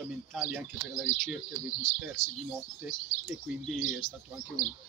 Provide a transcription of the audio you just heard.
Fondamentali anche per la ricerca dei dispersi di notte, e quindi è stato anche un